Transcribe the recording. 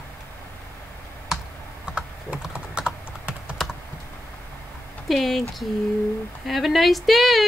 Fourth car. Thank you. Have a nice day.